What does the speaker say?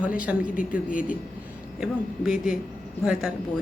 তাহলে স্বামীকে দ্বিতীয় বিয়ে দিন এবং বিয়ে দিয়ে ঘরে তার বউ।